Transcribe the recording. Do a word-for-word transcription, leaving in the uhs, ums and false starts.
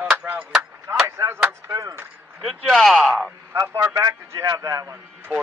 Nice, that was on spoon. Good job. How far back did you have that one?